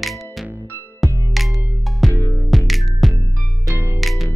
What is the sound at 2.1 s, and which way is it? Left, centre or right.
Music, left.